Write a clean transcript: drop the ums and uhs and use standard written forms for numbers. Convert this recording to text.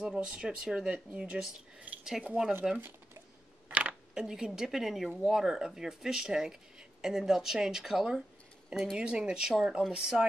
Little strips here that you just take one of them and you can dip it in your water of your fish tank, and then they'll change color. And then using the chart on the side.